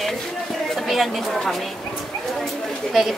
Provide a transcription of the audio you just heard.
Sabihan din po kami. Kaya.